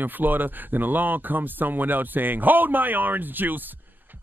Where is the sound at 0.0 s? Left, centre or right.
Right.